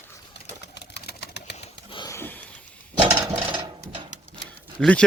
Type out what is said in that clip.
Like.